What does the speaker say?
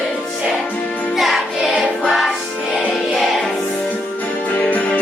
Życie takie właśnie jest.